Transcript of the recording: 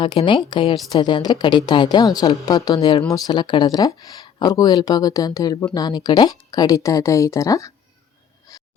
ಹಾಗೆಯೇ ಕೈ ಆಡಿಸ್ತಾ ಇದೆ, ಅಂದರೆ ಕಡಿತಾ ಇದೆ. ಒಂದು ಸ್ವಲ್ಪ ಹೊತ್ತು, ಒಂದು 2-3 ಸಲ ಕಡಿದ್ರೆ ಅವ್ರಿಗೂ ಹೆಲ್ಪ್ ಆಗುತ್ತೆ ಅಂತ ಹೇಳ್ಬಿಟ್ಟು ನಾನು ಈ ಕಡೆ ಕಡಿತಾ ಇದ್ದೆ ಈ ಥರ.